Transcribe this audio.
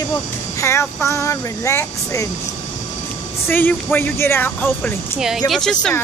Have fun, relax, and see you when you get out, hopefully. Yeah, and get you some.